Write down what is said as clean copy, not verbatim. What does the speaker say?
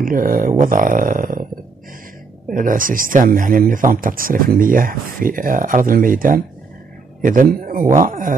وضع ال système، يعني النظام تاع تصريف المياه في أرض الميدان. إذن.